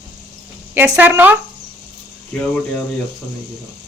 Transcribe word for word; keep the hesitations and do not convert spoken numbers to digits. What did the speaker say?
Yes or no? ಕೇಳ್ಬಿಟ್ಟು ಯಾರು S ಅನ್ನಂಗಿಲ್ಲ.